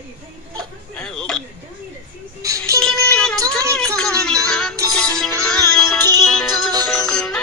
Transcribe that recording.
君の虜になってしまうよきっと。